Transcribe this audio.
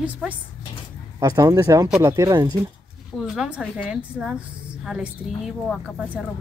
Pues. ¿Hasta dónde se van por la tierra de encina? Pues vamos a diferentes lados, al estribo, acá para el Cerro.